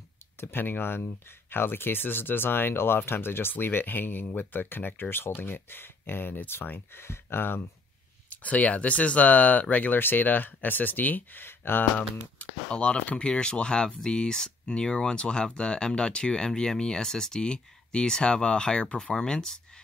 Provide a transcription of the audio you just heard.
Depending on how the case is designed, a lot of times I just leave it hanging with the connectors holding it and it's fine. So yeah, this is a regular SATA SSD. A lot of computers will have these. Newer ones will have the M.2 NVMe SSD. These have a higher performance.